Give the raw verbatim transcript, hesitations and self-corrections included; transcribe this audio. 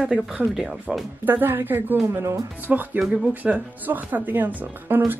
At jeg har prøvd det i alle fall. Dette her er hva jeg går med nå. Svart joggebukse, svart hettegenser. Og nå skal